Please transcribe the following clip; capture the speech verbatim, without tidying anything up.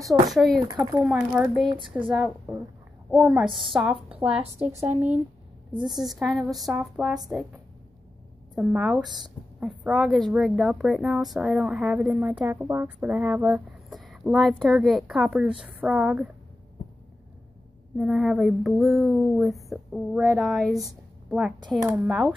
So I'll show you a couple of my hard baits, cause that, or, or my soft plastics, I mean. This is kind of a soft plastic. It's a mouse. My frog is rigged up right now, so I don't have it in my tackle box, but I have a Live Target Coppers frog. And then I have a blue with red eyes, black tail mouse.